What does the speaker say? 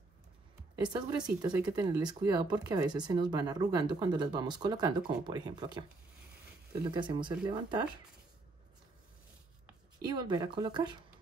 Estas gruesitas hay que tenerles cuidado porque a veces se nos van arrugando cuando las vamos colocando, como por ejemplo aquí. Entonces lo que hacemos es levantar y volver a colocar.